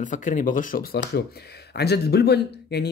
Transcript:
فكرني بغشه وبصر شو. عن جد البلبل يعني.